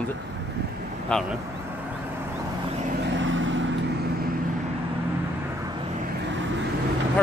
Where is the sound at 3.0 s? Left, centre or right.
Right.